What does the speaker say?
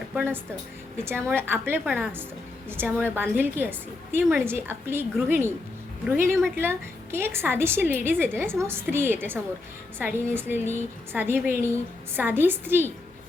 दडपण असतं, जिच्यामुळे आपलेपणा असतो, जिच्यामुळे बांधिलकी असते, ती म्हणजे आपली गृहिणी. गृहिणी म्हटलं की एक साधीशी लेडीज येते ना समोर, स्त्री येते समोर, साडी नेसलेली, साधी वेणी, साधी स्त्री.